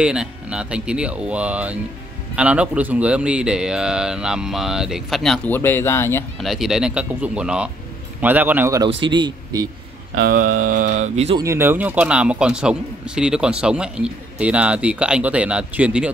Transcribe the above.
Này là thành tín hiệu analog đưa xuống dưới âm ly để làm để phát nhạc từ USB ra nhé. Đấy thì đấy là các công dụng của nó. Ngoài ra con này có cả đầu CD thì ví dụ như nếu như con nào mà còn sống, CD nó còn sống ấy thì các anh có thể là truyền tín hiệu.